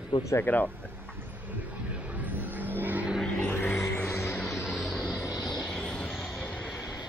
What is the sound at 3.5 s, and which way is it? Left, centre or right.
Music, left.